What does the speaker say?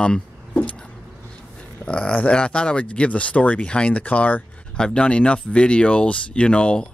And I thought I would give the story behind the car. I've done enough videos, you know,